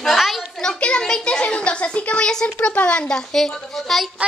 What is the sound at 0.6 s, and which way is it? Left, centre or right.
A child's voice, centre.